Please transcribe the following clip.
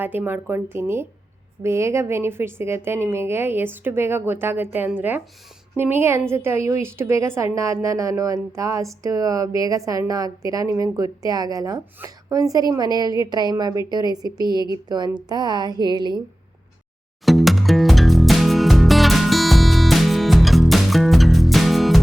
ಚಪಾತಿ ಮಾಡ್ಕೊತೀನಿ. ಬೇಗ ಬೆನಿಫಿಟ್ ಸಿಗುತ್ತೆ ನಿಮಗೆ. ಎಷ್ಟು ಬೇಗ ಗೊತ್ತಾಗುತ್ತೆ ಅಂದರೆ ನಿಮಗೆ ಅನಿಸುತ್ತೆ, ಅಯ್ಯೋ ಇಷ್ಟು ಬೇಗ ಸಣ್ಣ ಆದ್ನ ನಾನು ಅಂತ. ಅಷ್ಟು ಬೇಗ ಸಣ್ಣ ಆಗ್ತೀರಾ, ನಿಮಗೆ ಗೊತ್ತೇ ಆಗಲ್ಲ. ಒಂದ್ಸರಿ ಮನೆಯಲ್ಲಿ ಟ್ರೈ ಮಾಡಿಬಿಟ್ಟು ರೆಸಿಪಿ ಹೇಗಿತ್ತು ಅಂತ ಹೇಳಿ.